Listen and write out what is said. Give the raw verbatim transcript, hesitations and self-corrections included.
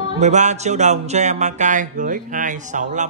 mười ba triệu đồng cho em Akai G X hai sáu năm.